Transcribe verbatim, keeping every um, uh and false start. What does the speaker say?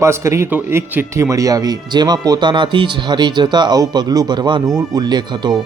તપાસ કરી તો એક ચિઠ્ઠી મળી આવી, જેમાં પોતાનાથી જ હારી જતા આવું પગલું ભરવાનું ઉલ્લેખ હતો.